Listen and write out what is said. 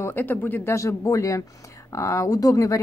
Это будет даже более удобный вариант.